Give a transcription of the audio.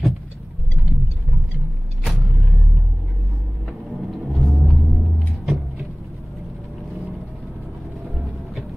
(no speech)